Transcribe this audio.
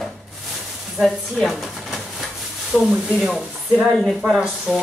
Затем, что мы берем? Стиральный порошок.